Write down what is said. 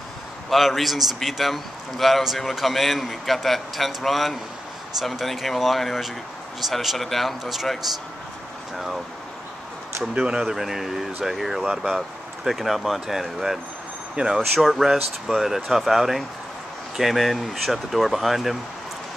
A lot of reasons to beat them. I'm glad I was able to come in. We got that 10th run. 7th inning came along. I knew I just had to shut it down, those strikes. Now, from doing other interviews, I hear a lot about picking up Montana, who had, you know, a short rest but a tough outing. Came in, you shut the door behind him.